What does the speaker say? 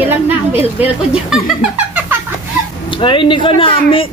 Lang na ang bilbil ko dyan. Ay, hindi ka nami.